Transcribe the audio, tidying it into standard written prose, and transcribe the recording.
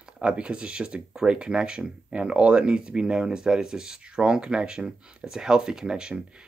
because it's just a great connection. And all that needs to be known is that it's a strong connection, it's a healthy connection.